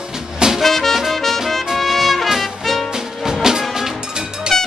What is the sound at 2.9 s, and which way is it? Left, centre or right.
Music, centre.